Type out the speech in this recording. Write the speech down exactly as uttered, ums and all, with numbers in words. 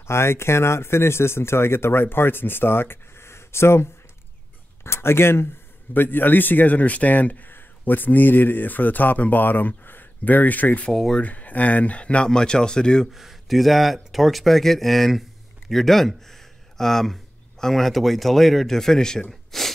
I cannot finish this until I get the right parts in stock. So again, but at least you guys understand what's needed for the top and bottom. Very straightforward and not much else to do. Do that, torque spec it, and you're done. Um, I'm gonna have to wait until later to finish it.